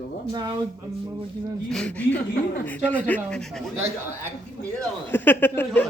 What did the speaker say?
না, ওই বলছিলাম, চলো চলো। একদিন মেরে দাও না। চলো চলো।